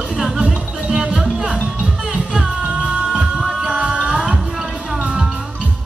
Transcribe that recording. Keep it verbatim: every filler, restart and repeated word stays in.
พี่นางน้ำเพชรแสดงแล้วจ้ะแม่จ๋า พ่อจ๋า ยายจ๋า